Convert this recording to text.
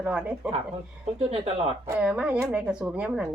ลอดเด้ ครับผมจุดให้ตลอดครับ เออ มายามใดก็สูบยามนั้น